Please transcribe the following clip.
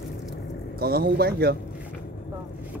Còn ở hú bán chưa? Còn.